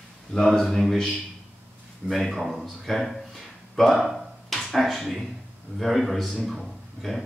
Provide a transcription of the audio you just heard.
Learners of English, many problems, okay? But it's actually very, very simple, okay?